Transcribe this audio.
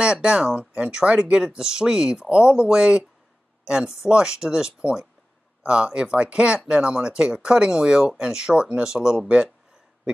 That down and try to get it to sleeve all the way and flush to this point. If I can't, then I'm going to take a cutting wheel and shorten this a little bit.